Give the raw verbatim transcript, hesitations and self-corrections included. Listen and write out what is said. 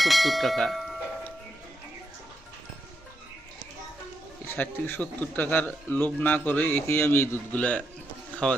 সত্তর টাকা। এই ষাট থেকে সত্তর টাকার লোভ না করে একেই আমি এই দুধগুলা খাওয়া।